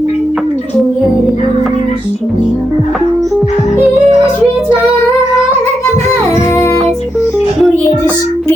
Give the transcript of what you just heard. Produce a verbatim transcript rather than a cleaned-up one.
Bu yarış hiç bitmez. Bu yarış.